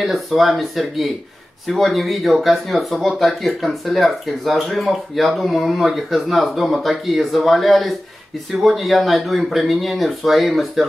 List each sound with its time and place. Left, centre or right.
0.0 s speech: centre